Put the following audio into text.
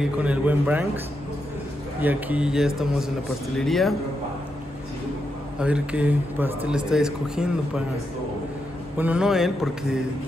Con el buen Branks. Y aquí ya estamos en la pastelería. A ver qué pastel está escogiendo para... Bueno, no él, porque